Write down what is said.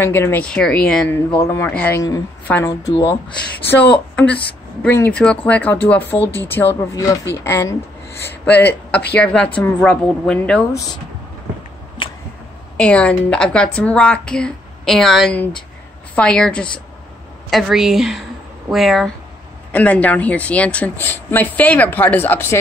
I'm gonna make Harry and Voldemort having final duel. So I'm just bringing you through it quick. I'll do a full detailed review at the end. But up here I've got some rubbled windows. And I've got some rock and fire just everywhere. And then down here's the entrance. My favorite part is upstairs.